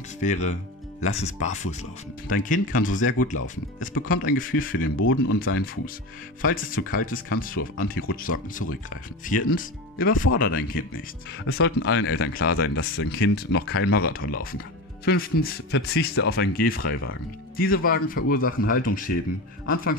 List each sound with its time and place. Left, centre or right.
0.2 s a man's voice: left
4.9 s speech: left
6.4 s a man's voice: left
11.4 s a man's voice: left